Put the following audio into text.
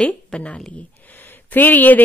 बना लिए। फिर ये।